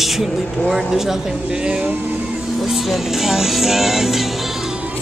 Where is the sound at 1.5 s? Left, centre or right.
Centre.